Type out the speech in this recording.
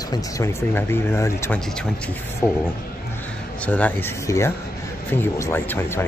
2023, maybe even early 2024. So that is here. I think it was late 2020.